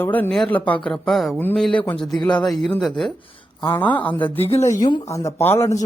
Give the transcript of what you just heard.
விட நேரில் பார்க்குறப்ப உண்மையிலே கொஞ்சம் திகிலாக தான் இருந்தது. ஆனால் அந்த திகிலையும் அந்த பாலடைஞ்சு.